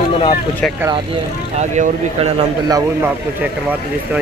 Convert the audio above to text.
मैंने आपको चेक करा दिया, आगे और भी खड़े अल्हम्दुलिल्लाह, वो भी मैं आपको चेक करवाता हूँ। जिस तरह।